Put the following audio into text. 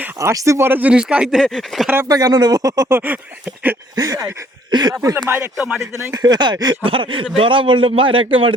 আসছি পরের জিনিস খাইতে, খারাপটা কেন নেবো? মায়ের একটা মাটিতে নাই। ধরা পড়লে মায়ের একটা মাটি।